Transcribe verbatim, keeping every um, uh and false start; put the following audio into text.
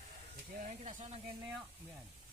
Jadi kita sok nang kene kok, mbiyen.